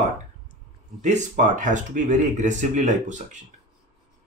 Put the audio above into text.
This part has to be very aggressively liposuctioned.